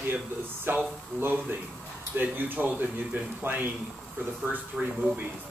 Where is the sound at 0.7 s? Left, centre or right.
Right.